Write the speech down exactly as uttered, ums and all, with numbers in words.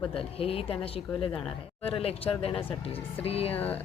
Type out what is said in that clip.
बदल हेही त्यांना शिकवले जाणार आहे. तर लेक्चर देण्यासाठी श्री.